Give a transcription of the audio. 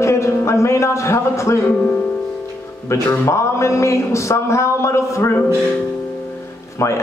Kid, I may not have a clue, but your mom and me will somehow muddle through. If my